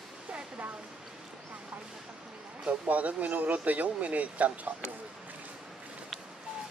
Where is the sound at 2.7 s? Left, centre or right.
Right.